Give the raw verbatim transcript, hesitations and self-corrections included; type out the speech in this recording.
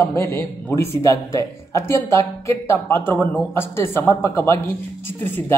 ಮೇಲೆ ಮೂಡಿಸಿದಂತೆ. ಅತ್ಯಂತ ಕೆಟ್ಟ ಪಾತ್ರವನ್ನು ಅಷ್ಟೇ ಸಮರ್ಪಕವಾಗಿ ಚಿತ್ರಿಸಿದ್ದಾರೆ.